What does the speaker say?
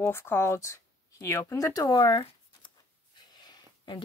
Wolf called. He opened the door, and